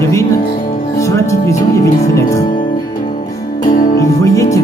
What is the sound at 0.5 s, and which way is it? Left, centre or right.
Music, left.